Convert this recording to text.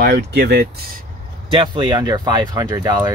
I would give it definitely under $500.